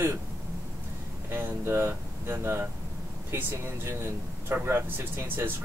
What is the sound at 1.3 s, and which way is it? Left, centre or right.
Speech, right.